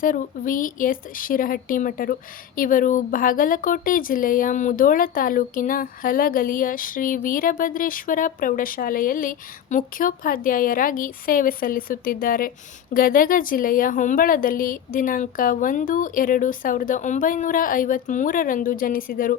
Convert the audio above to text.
ಹೆಸರು ವಿ.ಎಸ್. ಶಿರಹಟ್ಟಿಮಠರು. ಇವರು ಬಾಗಲಕೋಟೆ ಜಿಲ್ಲೆಯ ಮುಧೋಳ ತಾಲೂಕಿನ ಹಲಗಲಿಯ ಶ್ರೀ ವೀರಭದ್ರೇಶ್ವರ ಪ್ರೌಢಶಾಲೆಯಲ್ಲಿ ಮುಖ್ಯೋಪಾಧ್ಯಾಯರಾಗಿ ಸೇವೆ ಸಲ್ಲಿಸುತ್ತಿದ್ದಾರೆ. ಗದಗ ಜಿಲ್ಲೆಯ ಹೊಂಬಳದಲ್ಲಿ ದಿನಾಂಕ 1-2-1953ರಂದು ಜನಿಸಿದರು.